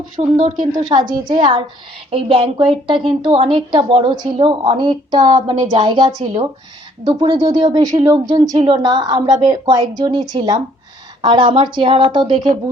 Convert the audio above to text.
সুন্দর কিন্তু সাজিয়েছে। আর এই ব্যাঙ্কোয়েটটা কিন্তু অনেকটা বড় ছিল, অনেকটা মানে জায়গা ছিল। দুপুরে যদিও বেশি লোকজন ছিল না, আমরা কয়েকজনই ছিলাম। আর আমার চেহারা তো দেখে।